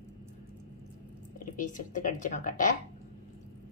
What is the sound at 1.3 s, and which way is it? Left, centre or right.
A woman's voice, left.